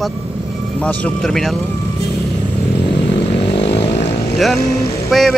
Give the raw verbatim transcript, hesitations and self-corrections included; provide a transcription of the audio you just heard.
Masuk terminal dan P B.